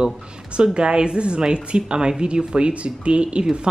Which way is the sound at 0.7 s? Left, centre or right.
Right.